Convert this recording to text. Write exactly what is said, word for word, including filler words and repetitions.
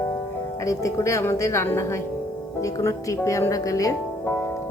আর এতে করে আমাদের রান্না হয়। যে কোনো ট্রিপে আমরা গেলে।